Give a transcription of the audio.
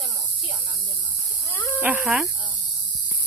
Se emocionan demasiado. Ajá. Ajá.